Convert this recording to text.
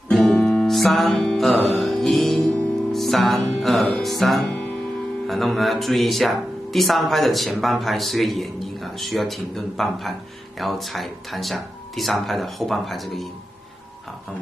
5、3、2、1、3、2、3。啊，那我们要注意一下，第三拍的前半拍是个延音啊，需要停顿半拍，然后才弹响第三拍的后半拍这个音。好，那我们。